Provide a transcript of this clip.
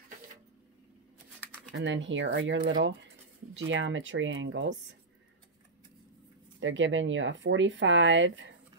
And then here are your little geometry angles. They're giving you a 45,